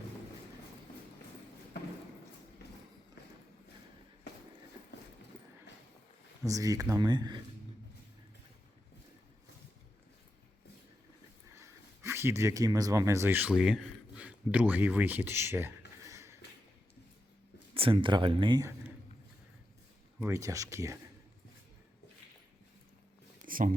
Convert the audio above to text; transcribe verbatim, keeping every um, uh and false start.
З вікнами. Вхід, в який ми з вами зайшли. Другий вихід ще центральний. Витяжки.